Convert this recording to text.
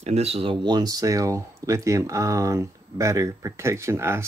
And this is a one cell lithium ion battery protection